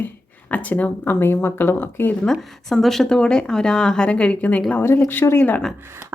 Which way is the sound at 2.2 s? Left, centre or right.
Centre.